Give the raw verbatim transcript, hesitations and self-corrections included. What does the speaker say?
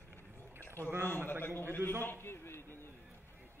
quatre-vingts, on attaque donc les deux ans.